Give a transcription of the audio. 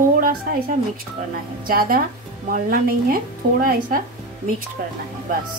थोड़ा सा ऐसा मिक्स करना है, ज़्यादा मलना नहीं है, थोड़ा ऐसा मिक्स करना है बस।